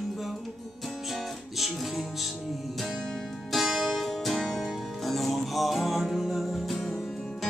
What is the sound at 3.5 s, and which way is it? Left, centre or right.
Music, centre.